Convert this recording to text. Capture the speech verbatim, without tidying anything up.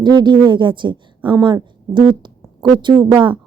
Ready হয়ে গেছে আমার দুধ কচু বা।